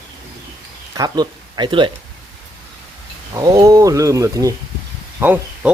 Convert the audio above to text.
ขับรถไปเรื่อย โอ้ลืมเลยทีนี้ เอาตก